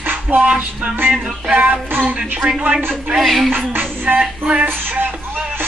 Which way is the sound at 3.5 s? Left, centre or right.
Right.